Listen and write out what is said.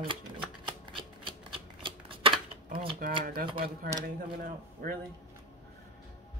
You. Oh God, that's why the card ain't coming out. Really?